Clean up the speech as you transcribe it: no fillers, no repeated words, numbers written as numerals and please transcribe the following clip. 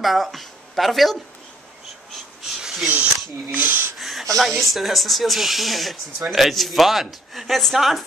About Battlefield? TV. I'm not used to this. This feels weird. Since when It's fun. It's not.